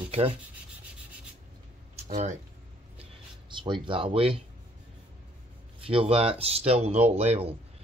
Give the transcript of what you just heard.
Okay. Alright. Swipe that away. Feel that, still not level.